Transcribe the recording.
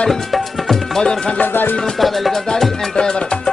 Mojan Khan Zardari, Mumtaz Ali Zardari ۽ driver.